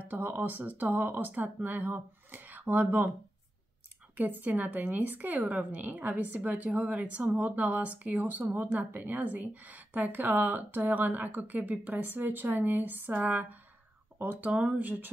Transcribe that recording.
Toho ostatného. Lebo keď ste na tej nízkej úrovni a vy si budete hovoriť, som hodná lásky, som hodná peňazí, tak to je len ako keby presvedčanie sa o tom, že čo